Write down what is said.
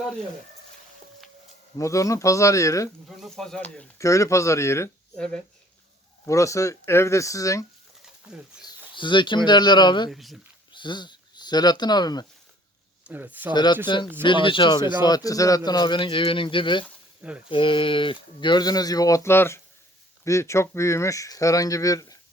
Pazar yeri. Mudurnu pazar yeri. Mudurnu pazar yeri. Köylü pazar yeri. Evet. Burası evde sizin. Evet. Size kim derler abi? Evde bizim. Siz Selahattin abi mi? Evet. Selahattin Bilgiç abi. Saatçi Selahattin derler. abinin evinin dibi. Evet. Gördüğünüz gibi otlar bir çok büyümüş. Herhangi bir